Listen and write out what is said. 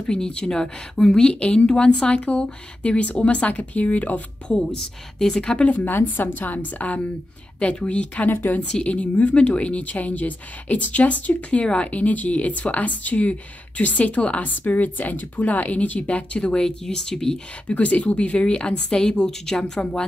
We need to know when we end one cycle, there is almost like a period of pause. There's a couple of months sometimes that we kind of don't see any movement or any changes. It's just to clear our energy. It's for us to settle our spirits and to pull our energy back to the way it used to be, because it will be very unstable to jump from one